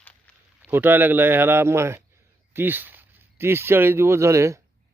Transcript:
फुटायला लागला आहे. ह्याला 30-40 दिवस झाले.